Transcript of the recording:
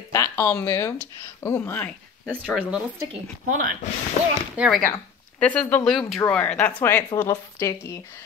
That all moved. Oh my, this drawer is a little sticky. Hold on. Oh, there we go. This is the lube drawer. That's why it's a little sticky.